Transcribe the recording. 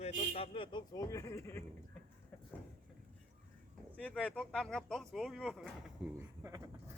ตกต่ำเด้อ ตกสูงอยู่ ซีดไปตกต่ำครับ ตกสูงอยู่ อืม